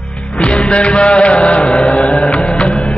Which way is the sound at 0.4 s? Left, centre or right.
Left.